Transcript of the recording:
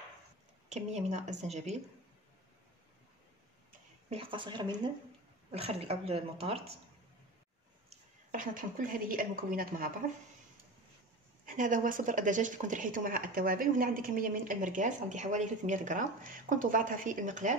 كمية من الزنجبيل، ملعقة صغيرة من الخردل أو المطارد. راح نطحن كل هذه المكونات مع بعض. هنا هذا هو صدر الدجاج اللي كنت رحيته مع التوابل. وهنا عندي كمية من المرقاز، عندي حوالي 300 غرام، كنت وضعتها في المقلاة.